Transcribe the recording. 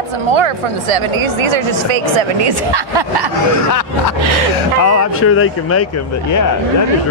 Some more from the 70s. These are just fake 70s. Oh, I'm sure they can make them, but yeah, that is.